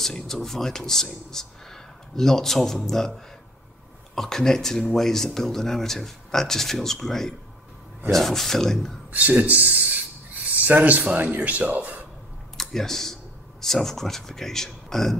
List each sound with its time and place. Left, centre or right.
0.0 s a man's voice: centre
9.1 s speech: right
12.5 s speech: centre